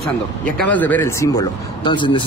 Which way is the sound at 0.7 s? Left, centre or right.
Centre.